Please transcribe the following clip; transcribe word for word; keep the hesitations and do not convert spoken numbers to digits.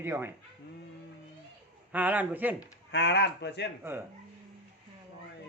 เดียวให้ อืม ห้าล้านเปอร์เซ็นต์ ห้าล้านเปอร์เซ็นต์ เออ ห้าร้อย